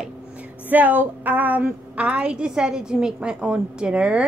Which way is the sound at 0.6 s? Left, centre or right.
Right.